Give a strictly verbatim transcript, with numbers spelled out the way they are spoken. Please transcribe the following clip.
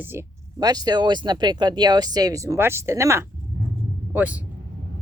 Бачите, ось, наприклад, я ось цей візьму. Бачите, нема. Ось.